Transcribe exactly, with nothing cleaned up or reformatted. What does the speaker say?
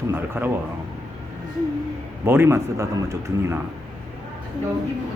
날카로워. 머리만 쓰다듬어줘, 등이나. 여기.